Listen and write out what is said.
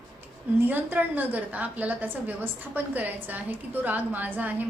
नियंत्रण न करता आपल्याला त्याचं व्यवस्थापन करायचं आहे की तो राग माझा आहे.